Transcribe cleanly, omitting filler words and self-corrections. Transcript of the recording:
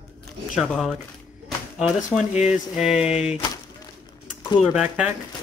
Shopaholic. This one is a cooler backpack.